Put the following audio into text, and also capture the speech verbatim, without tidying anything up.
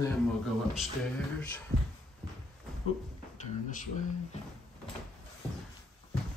Then we'll go upstairs. Oop, turn this way.